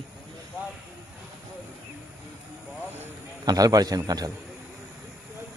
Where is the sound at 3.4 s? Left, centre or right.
Right.